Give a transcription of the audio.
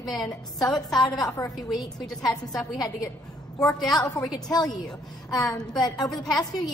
Been so excited about for a few weeks. We just had some stuff we had to get worked out before we could tell you. But over the past few